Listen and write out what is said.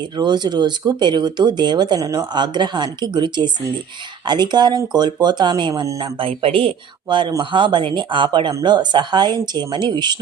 రోజు రోజుకు పెరుగుతూ దేవతలను ఆగ్రహానికి గురిచేసింది. అధికారం కోల్పోతామేమన్న భయపడి వారు మహాబలిని ఆపడంలో సహాయం చేయమని విష్ణు.